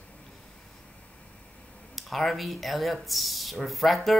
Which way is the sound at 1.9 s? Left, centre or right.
Centre.